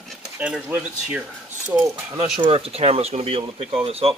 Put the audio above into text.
And there's rivets here. So I'm not sure if the camera's going to be able to pick all this up.